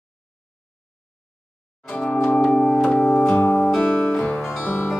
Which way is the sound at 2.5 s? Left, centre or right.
Centre.